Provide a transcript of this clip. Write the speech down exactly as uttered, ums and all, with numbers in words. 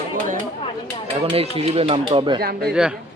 এখন এই সিঁড়ি বেয়ে নামতে হবে। এই যে।